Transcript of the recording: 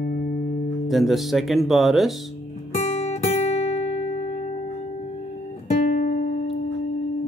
Then the second bar is.